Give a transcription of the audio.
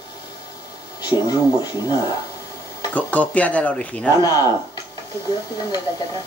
Sin rumbo y sin nada. Copia del original. Ana. Que yo lo estoy viendo desde aquí atrás.